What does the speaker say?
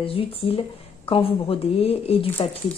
utile quand vous brodez, et du papier.